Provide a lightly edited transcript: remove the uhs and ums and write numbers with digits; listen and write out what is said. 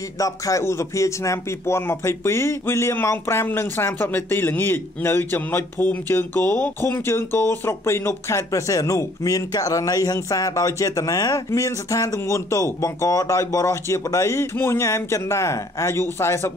10 ខែឧសភា ឆ្នាំ2022 វេលាម៉ោង5:30នាទីល្ងាច នៅចំណុចភូមិជើងគោ ឃុំជើងគោ ស្រុកព្រៃនប់ ខេត្តព្រះសីហនុ មានករណីហិង្សាដោយចេតនា មានស្ថានទម្ងន់ទោស បង្កដោយបុរសជាប្តីឈ្មោះញ៉ែមចិន្តា អាយុ